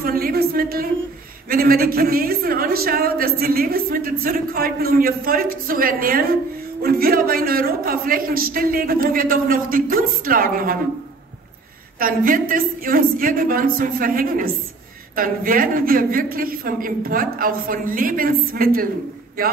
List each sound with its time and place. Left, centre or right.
0.0 s a sound: right
1.5 s speech: right
12.0 s speech: right